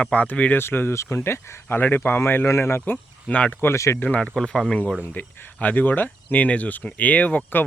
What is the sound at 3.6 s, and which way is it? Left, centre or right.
Speech, left.